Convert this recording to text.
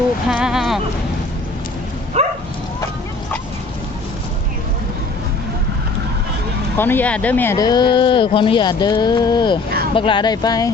ค่ะ ขออนุญาตเด้อแม่เด้อ ขออนุญาตเด้อ บักหลาได้ไป